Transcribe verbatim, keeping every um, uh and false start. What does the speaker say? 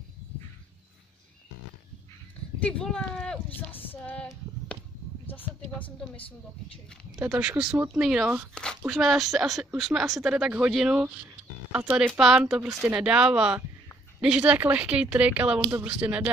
Ty vole, už zase. Už zase, ty vole, jsem to myslel do piči. To je trošku smutný, no. Už jsme asi, asi, už jsme asi tady tak hodinu a tady pán to prostě nedává. Když je to tak lehký trik, ale on to prostě nedá.